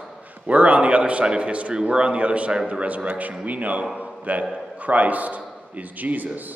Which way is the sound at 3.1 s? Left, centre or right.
Right.